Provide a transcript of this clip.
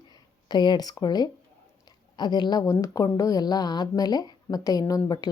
ಕೈ ಆಡಿಸ್ಕೊಳ್ಳಿ. ಅದೆಲ್ಲ ಹೊಂದ್ಕೊಂಡು ಎಲ್ಲ ಆದಮೇಲೆ ಮತ್ತು ಇನ್ನೊಂದು ಬಟ್ಲು.